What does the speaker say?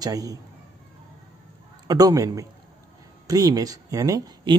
चाहिए। डोमेन में pre image यानी।